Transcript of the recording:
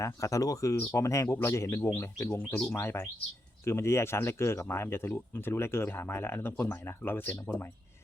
นะขัดทะลุก็คือพอมันแห้งปุ๊บเราจะเห็นเป็นวงเลยเป็นวงทะลุไม้ไป คือมันจะแยกชั้นแลกเกอร์กับไม้มันจะทะลุแลกเกอร์ไปหาไม้แล้วอันนั้นต้องพ่นใหม่นะ100%ต้องพ่นใหม่